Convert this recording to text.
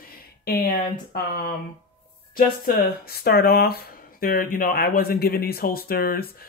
And just to start off, there, you know, I wasn't given these holsters.